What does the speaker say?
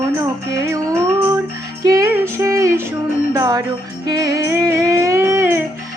কেয়ূর, কে সেই সুন্দর কে?